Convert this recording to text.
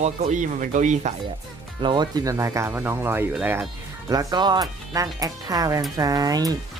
ว่าเก้าอี้มันเป็นเก้าอี้ใสอะเราก็จินตนาการว่าน้องลอยอยู่แล้วกัน แล้วก็นั่งแอคท่าไปทางซ้าย